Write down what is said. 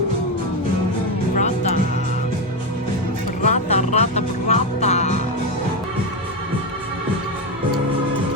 Burrata. Burrata, burrata, burrata.